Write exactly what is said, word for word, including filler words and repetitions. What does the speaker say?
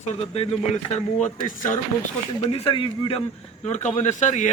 ಸಾವಿರದ ಹದಿನೈದು ಮಾಡಲು ಸರ್, ಮೂವತ್ತೈದು ಸಾವಿರ ಮುಗಿಸ್ಕೊತೀನಿ. ಬನ್ನಿ ಸರ್, ಈ ವಿಡಿಯೋ ನೋಡ್ಕೊಬಂದೆ ಸರ್.